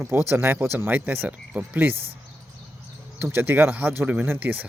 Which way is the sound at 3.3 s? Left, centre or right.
Right.